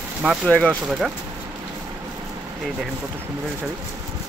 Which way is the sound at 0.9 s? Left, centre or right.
Centre.